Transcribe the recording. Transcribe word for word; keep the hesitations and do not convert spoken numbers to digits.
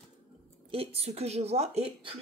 Et ce que je vois est plus.